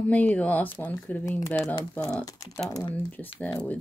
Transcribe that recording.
Maybe the last one could have been better, but that one just there with